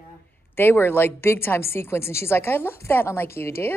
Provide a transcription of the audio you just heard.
They were like big time sequins. And she's like, I love that. I'm like, you do?